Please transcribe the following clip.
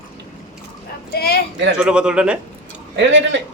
ছোট বোতলটা নে। এটা নে, এটা নে।